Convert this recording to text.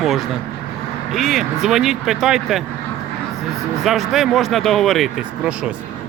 Можна. І дзвоніть, питайте, завжди можна договоритись про щось.